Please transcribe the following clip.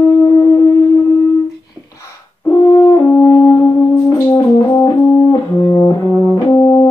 (no speech)